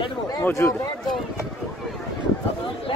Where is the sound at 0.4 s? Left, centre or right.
Left.